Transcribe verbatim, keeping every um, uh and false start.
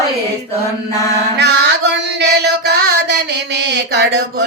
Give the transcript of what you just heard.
ఇస్తున్నా. నా గుండెలు కాదని నీ కడుపు.